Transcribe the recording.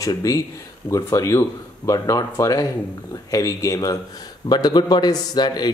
Should be good for you, but not for a heavy gamer. But the good part is that it